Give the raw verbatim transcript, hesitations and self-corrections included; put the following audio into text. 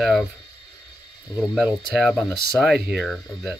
Have a little metal tab on the side here of that.